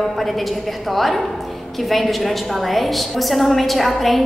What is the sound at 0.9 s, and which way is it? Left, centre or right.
A woman's voice, centre.